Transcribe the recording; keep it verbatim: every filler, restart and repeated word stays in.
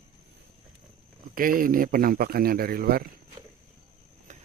Oke, ini penampakannya dari luar.